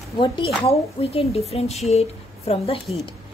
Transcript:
How we can differentiate from the heat?